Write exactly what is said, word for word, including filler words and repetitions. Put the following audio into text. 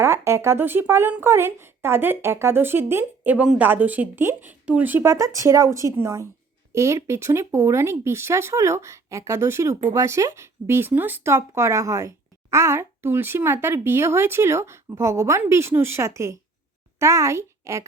যারা একাদশী পালন করেন তাদের একাদশীর দিন এবং দ্বাদশীর দিন তুলসী পাতা ছেঁড়া উচিত নয়। এর পেছনে পৌরাণিক বিশ্বাস হলো, একাদশীর উপবাসে বিষ্ণুর স্তব করা হয়, আর তুলসী মাতার বিয়ে হয়েছিল ভগবান বিষ্ণুর সাথে, তাই।